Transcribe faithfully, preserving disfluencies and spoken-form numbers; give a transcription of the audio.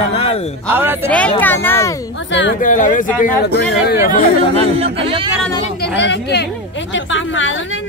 Canal. Del canal. O sea, pregúntale a la vez si quién es la dueña de ella. Lo que, lo que yo quiero dar a entender es que este pasmado no es